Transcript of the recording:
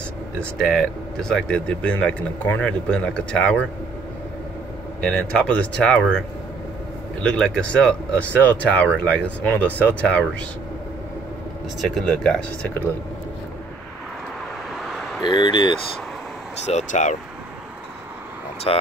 Is that just like they've been like in the corner, they've been like a tower, and then top of this tower, it looked like a cell tower, like it's one of those cell towers. Let's take a look, guys. Let's take a look. Here it is, cell tower on top.